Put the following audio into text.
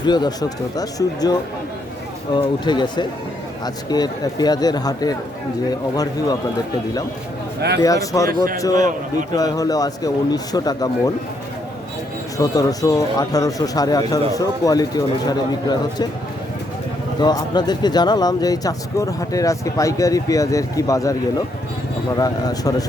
প্রিয় দর্শক শ্রোতা, সূর্য উঠে গেছে। আজকের পেঁয়াজের হাটের যে ওভারভিউ আপনাদেরকে দিলাম, পেঁয়াজ সর্বোচ্চ বিক্রয় হলো আজকে 1900 টাকা মন, 1700, 1800, 1850 কোয়ালিটি অনুসারে বিক্রয় হচ্ছে। তো আপনাদেরকে জানালাম যে এই চাঁচকৈড় হাটের আজকে পাইকারি পেঁয়াজের কি বাজার গেল। আপনারা সরাসরি।